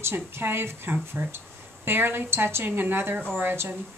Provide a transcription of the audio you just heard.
Ancient cave comfort, barely touching another origin,